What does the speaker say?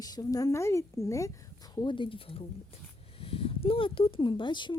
Що вона навіть не входить в ґрунт. Ну, а тут ми бачимо.